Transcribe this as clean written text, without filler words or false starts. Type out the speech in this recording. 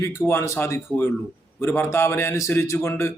ജീവിക്കുവാൻ സാധിക്കുകയുള്ളൂ. ഒരു ഭർത്താവിനെ അനുസരിച്ചുകൊണ്ട്.